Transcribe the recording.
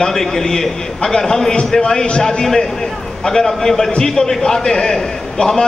के लिए अगर हम इज्तिमाई शादी में अगर अपनी बच्ची को बिठाते हैं तो हमारे।